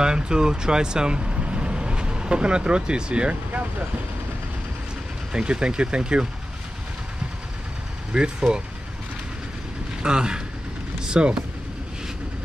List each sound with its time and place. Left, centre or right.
0.0 s speech: right
5.3 s speech: right
8.1 s speech: right
10.0 s speech: centre